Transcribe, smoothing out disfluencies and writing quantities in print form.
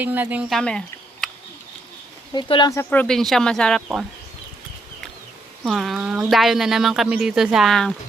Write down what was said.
Na din kami. Dito lang sa probinsya, masarap oh. Magdayo na naman kami dito sa